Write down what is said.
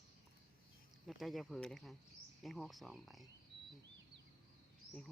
แล้วก็อย่าเผลอนะคะ ได้ฮวกสองใบ ได้ฮ